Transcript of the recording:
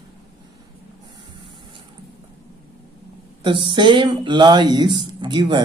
The same law is given.